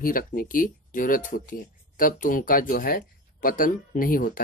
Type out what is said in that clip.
भी रखने की जरूरत होती है, तब तो उनका जो है पतन नहीं होता।